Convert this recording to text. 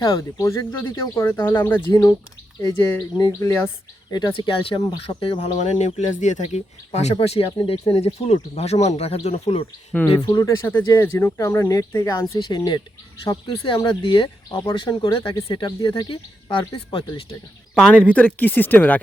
দিই। প্রজেক্ট যদি কেউ করে তাহলে আমরা ঝিনুক, এই যে নিউক্লিয়াস, এটা হচ্ছে ক্যালসিয়াম সব থেকে ভালো মানের নিউক্লিয়াস দিয়ে থাকি। পাশাপাশি আপনি দেখছেন এই যে ফ্লুট, ভাসমান রাখার জন্য ফ্লুট, এই ফ্লুটের সাথে যে ঝিনুকটা আমরা নেট থেকে আনছি সেই নেট সব কিছুই আমরা দিয়ে অপারেশন করে তাকে সেট দিয়ে থাকি পার পিস 45 টাকা। পানির ভিতরে কি সিস্টেমে রাখেন?